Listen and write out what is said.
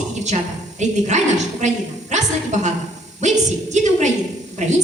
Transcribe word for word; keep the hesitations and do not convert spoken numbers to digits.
І дівчата, рідний край наш, Україна, красна і багата. Ми всі діти України, українські.